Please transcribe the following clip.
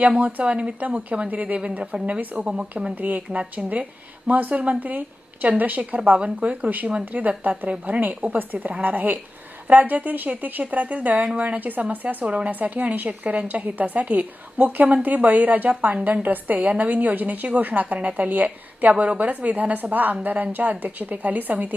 या महोत्सवानिमित्त मुख्यमंत्री देवेंद्र फडणवीस, उपमुख्यमंत्री एकनाथ शिंदे, महसूल मंत्री चंद्रशेखर बावनकुळे, कृषी मंत्री दत्तात्रय भरणे उपस्थित राहणार आहे. राज्यातील शेती क्षेत्रातील दळणवळणाची समस्या सोडवण्यासाठी आणि शेतकऱ्यांच्या हितासाठी मुख्यमंत्री बळीराजा पाणदंड रस्ते या नवीन योजनेची घोषणा करण्यात आली आहे. त्याबरोबरच विधानसभा आमदारांच्या अध्यक्षतेखाली समिती.